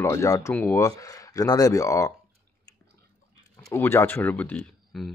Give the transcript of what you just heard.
老家，中国人大代表，物价确实不低。